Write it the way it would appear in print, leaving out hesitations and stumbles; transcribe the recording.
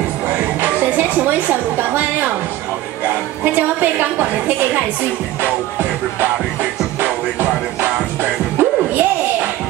就请问小卢共款的哦，较叫我爬钢管的体格较会水。耶！